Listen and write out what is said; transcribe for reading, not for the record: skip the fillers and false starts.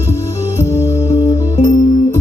(no speech)